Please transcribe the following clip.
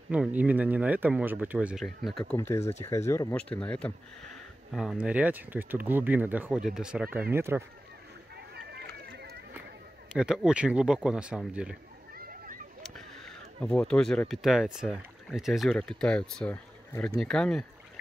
Ну, именно не на этом, может быть, озере, на каком-то из этих озер, может, и на этом нырять. То есть тут глубины доходят до 40 метров. Это очень глубоко на самом деле. Вот, озеро питается, эти озера питаются родниками.